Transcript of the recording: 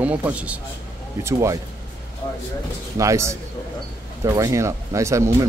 No more punches. You're too wide. Nice. That right hand up. Nice head movement.